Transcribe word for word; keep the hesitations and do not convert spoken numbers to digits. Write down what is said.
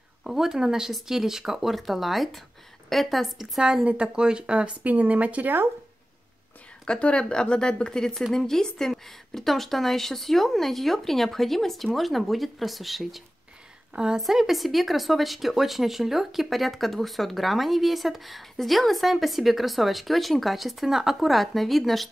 Вот она, наша стелечка Ortholite. Это специальный такой э, вспененный материал, который обладает бактерицидным действием, при том, что она еще съемная, ее при необходимости можно будет просушить. Сами по себе кроссовочки очень-очень легкие, порядка двухсот грамм они весят. Сделаны сами по себе кроссовочки очень качественно, аккуратно. Видно, что